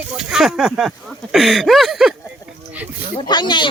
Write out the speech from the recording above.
กดทางใหญ่